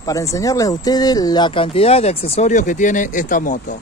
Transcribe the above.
Para enseñarles a ustedes la cantidad de accesorios que tiene esta moto.